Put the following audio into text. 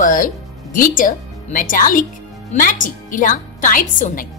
Pearl, glitter, metallic, మ్యాటీ ఇలా types ఉన్నాయి.